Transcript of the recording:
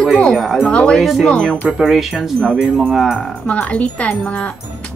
Way, yeah, along the way sa inyong preparations, na yung mga Mga alitan, mga.